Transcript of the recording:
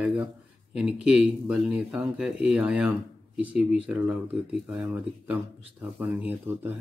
आएगा, यानी के बल नियतांक है, ए आयाम, किसी भी सरल आवर्त गति का आयाम अधिकतम विस्थापन नियत होता है।